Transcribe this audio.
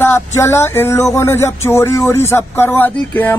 आप चला, इन लोगों ने जब चोरी वोरी सब करवा दी।